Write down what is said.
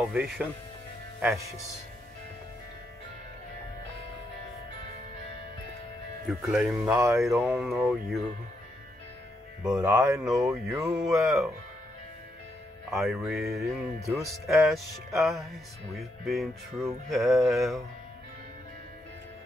Salvation, Ashes. You claim I don't know you, but I know you well. I read in those ash eyes, we've been through hell.